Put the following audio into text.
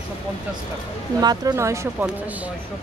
মাত্র 950।